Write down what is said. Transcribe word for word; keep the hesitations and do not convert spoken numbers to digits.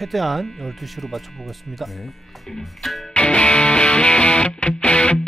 최대한 열두 시로 맞춰보겠습니다. 네.